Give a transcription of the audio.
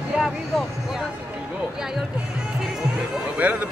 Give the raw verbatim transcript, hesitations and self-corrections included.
Yeah, we'll go. Yeah. We'll go. Yeah, you'll go. Seriously. Okay. Where are the